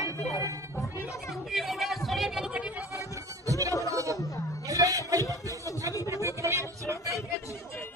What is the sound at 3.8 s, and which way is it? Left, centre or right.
Chatter, right.